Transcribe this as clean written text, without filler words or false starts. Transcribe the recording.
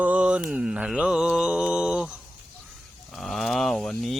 นฮัลโหล อ้าววันนี้